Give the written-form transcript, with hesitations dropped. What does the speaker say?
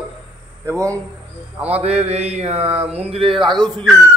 এবং আমাদের এই মন্দিরে এর আগেও চুরি হয়েছে।